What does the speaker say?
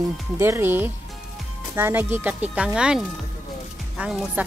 Diri na nagikatikangan ang.